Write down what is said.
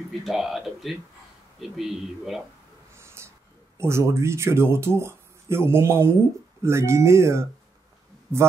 Vite adapté. Et puis voilà. Aujourd'hui, tu es de retour et au moment où la Guinée va